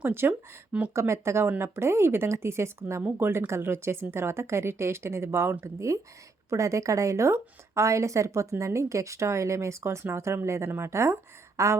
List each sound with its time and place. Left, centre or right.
0.0 s speech: right
6.5 s speech: right